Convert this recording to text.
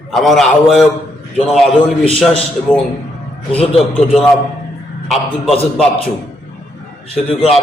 আমার আহ্বায়ক জনাব আজম আলী বিশ্বাস এবং কোষাধ্যক্ষ জনাব আব্দুল বাসেত বাচ্চু, সেদিকে।